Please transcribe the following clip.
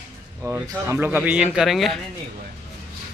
और हम लोग अभी इन करेंगे।